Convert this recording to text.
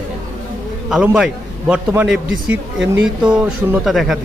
আলম ভাই, বর্তমান এফডিসির এমনি তো শূন্যতা দেখা।